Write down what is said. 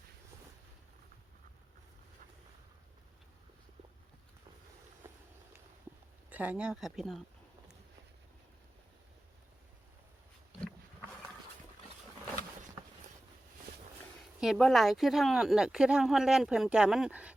ขายาวค่ะพี่น้อง เห็ดบ่หลายคือทางฮอลแลนด์เพิ่นจ้ะมัน